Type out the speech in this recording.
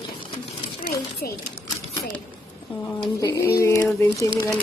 Side side. అంతే, ఇది ఏదో దించింది కానీ.